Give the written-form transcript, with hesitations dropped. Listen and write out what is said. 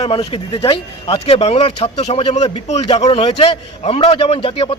মানুষকে দিতে চাই। আজকে বাংলার ছাত্র সমাজের মধ্যে বিপুল জাগরণ হয়েছে। আমরাও যেমন জাতীয় পতাকা।